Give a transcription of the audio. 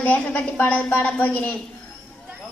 தேசபக்தி பாடல் பாடப் போகிறேன்.